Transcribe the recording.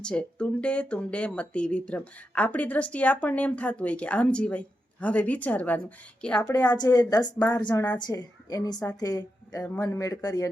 છે, તુંડે તુંડે મતિ વિભ્રમ. આપણી દ્રષ્ટિએ આપણને એમ થતું હોય કે આમ જીવાય. હવે વિચારવાનું કે આપણે આજે 10-12 જણા છે, એની સાથે મનમેળ કરી.